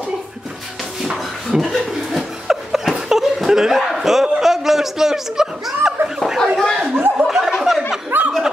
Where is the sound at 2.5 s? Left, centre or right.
Centre.